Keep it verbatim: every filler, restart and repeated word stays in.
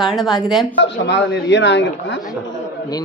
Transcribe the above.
ಕಾರಣವಾಗಿದೆ. ಸಮಾಧಾನ ಏನಾಗಿಲ್ಲ.